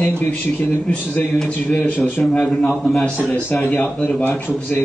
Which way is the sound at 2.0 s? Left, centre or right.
Centre.